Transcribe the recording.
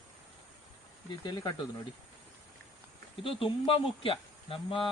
ಈ ರೀತಿಯಲ್ಲಿ ಕಟ್ಟೋದು ನೋಡಿ. ಇದು ತುಂಬಾ ಮುಖ್ಯ ನಮ್ಮ.